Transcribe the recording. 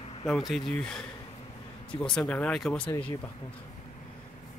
La montée du Grand Saint-Bernard, il commence à neiger par contre.